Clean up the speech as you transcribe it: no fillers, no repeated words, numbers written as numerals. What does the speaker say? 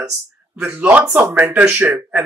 With lots of mentorship and